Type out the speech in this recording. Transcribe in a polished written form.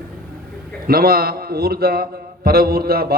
ನಮ್ಮ ಊರ್ದ ಪರ ಊರ್ದ.